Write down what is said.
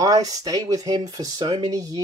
I stay with him for so many years.